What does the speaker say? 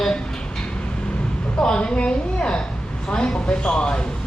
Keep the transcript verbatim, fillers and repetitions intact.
ต่อยังไงเนี่ยเขาให้ผมไปต่อย